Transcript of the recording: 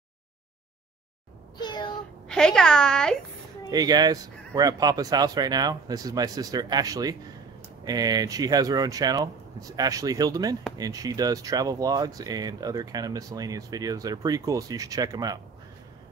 Two. Hey guys. Hey guys, we're at Papa's house right now. This is my sister Ashley, and she has her own channel. It's Ashley Hildeman, and she does travel vlogs and other kind of miscellaneous videos that are pretty cool, so you should check them out.